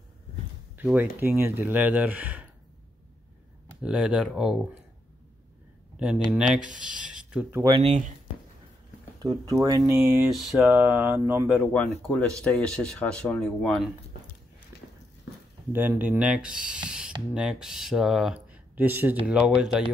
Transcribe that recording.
218 is the letter O. Then the next 220. 220 is number 1. Cool state has only 1. Then the next, this is the lowest that you